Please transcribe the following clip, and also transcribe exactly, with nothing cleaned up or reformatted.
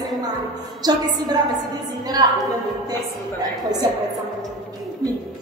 Umani. Ciò che si brama e si desidera ovviamente eh, poi si apprezza molto di più. Quindi